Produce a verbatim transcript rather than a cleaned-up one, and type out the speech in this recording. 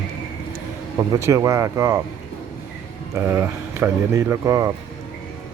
ผมก็เชื่อว่าก็ ใส่เหรียญนี้แล้วก็